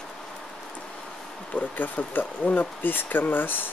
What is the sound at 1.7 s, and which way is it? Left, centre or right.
Speech, left.